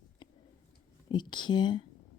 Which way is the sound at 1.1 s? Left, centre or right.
Centre.